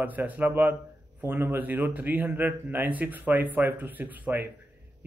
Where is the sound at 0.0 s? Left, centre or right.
Right.